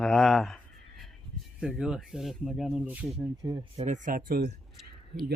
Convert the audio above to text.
હા. તો જો, સરસ મજાનું લોકેશન છે, સરસ 700.